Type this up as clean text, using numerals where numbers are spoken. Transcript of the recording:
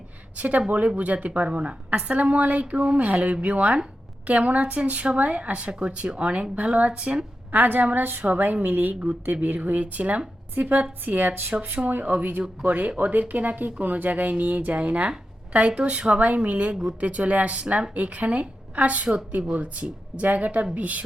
সেটা বলে বোঝাতে পারবো না। আসসালামু আলাইকুম, হ্যালো এভরিওয়ান, কেমন আছেন সবাই? আশা করছি অনেক ভালো আছেন। আজ আমরা সবাই মিলেই ঘুরতে বের হয়েছিলাম। সিফাত সিয়াত সবসময় অভিযোগ করে ওদেরকে নাকি কোনো জায়গায় নিয়ে যায় না, তাই তো সবাই মিলে ঘুরতে চলে আসলাম এখানে। আর সত্যি বলছি, জায়গাটা ভীষণ।